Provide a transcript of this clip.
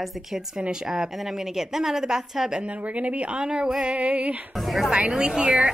As the kids finish up, and then I'm gonna get them out of the bathtub, and then we're gonna be on our way. We're finally here.